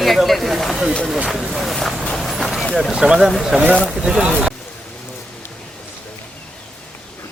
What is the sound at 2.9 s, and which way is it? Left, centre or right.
Speech, centre.